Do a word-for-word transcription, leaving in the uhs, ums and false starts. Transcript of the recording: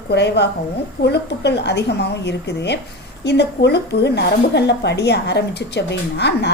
குறைவாகவும் கொழுப்புக்கள் அதிகமாகவும் இருக்குது. இந்த கொழுப்பு நரம்புகளில் படிய ஆரம்பிச்சிச்சு அப்படின்னா.